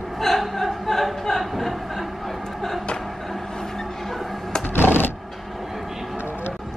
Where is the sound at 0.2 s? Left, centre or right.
Centre.